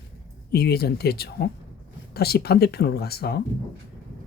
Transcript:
2회전 됐죠. 다시 반대편으로 가서.